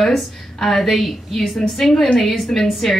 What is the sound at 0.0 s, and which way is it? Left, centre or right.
A woman's voice, centre.